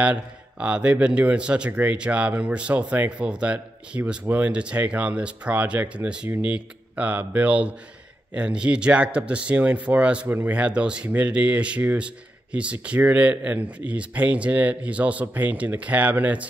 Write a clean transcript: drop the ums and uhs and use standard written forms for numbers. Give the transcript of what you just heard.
They've been doing such a great job, and we're so thankful that he was willing to take on this project and this unique build. And he jacked up the ceiling for us when we had those humidity issues. He secured it and he's painting it. He's also painting the cabinets.